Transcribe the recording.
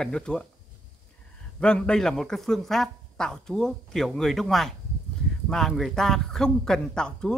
Nhốt chúa. Vâng, đây là một cái phương pháp tạo chúa kiểu người nước ngoài mà người ta không cần tạo chúa.